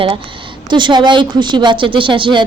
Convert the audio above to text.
তো সবাই খুশি, বাচ্চাদের সাথে সাথে।